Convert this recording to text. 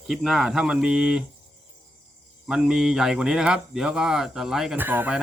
คลิปหน้าถ้ามันมีใหญ่กว่านี้นะครับ เดี๋ยวก็จะไลฟ์กันต่อไป